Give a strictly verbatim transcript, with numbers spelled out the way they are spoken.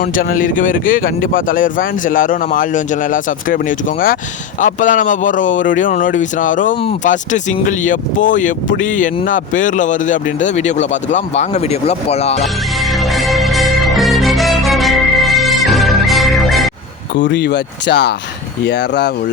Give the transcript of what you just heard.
Channel இருக்கவே இருக்குது. கண்டிப்பாக தலைவர் ஃபேன்ஸ் எல்லாரும் நம்ம all one channel எல்லாம் சப்ஸ்கிரைப் பண்ணி வச்சுக்கோங்க. அப்போ தான் நம்ம போடுற ஒவ்வொரு வீடியோ நோட்டிஃபிகேஷன் வரும். ஃபஸ்ட்டு சிங்கிள் எப்போ, எப்படி, என்ன பேரில் வருது அப்படின்றத வீடியோக்குள்ளே பார்த்துக்கலாம். வாங்க வீடியோக்குள்ளே போகலாம். குறி வச்சா எற.